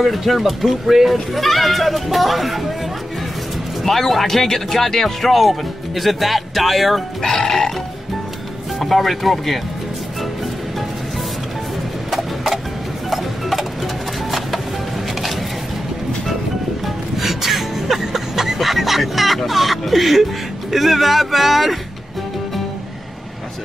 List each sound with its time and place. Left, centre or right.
0.0 s speech: centre
3.8 s speech: centre
7.2 s speech: left
8.7 s speech: centre
12.1 s a sound: centre
13.1 s tick-tock: centre
16.8 s music: centre
18.6 s music: centre
20.7 s speech: centre